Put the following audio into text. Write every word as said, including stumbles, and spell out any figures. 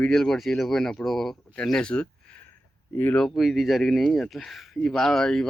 వీడియోలు కూడా చేయలేకపోయినప్పుడు ten days. ఈలోపు ఇది జరిగినాయి. అట్లా ఈ బా ఈ.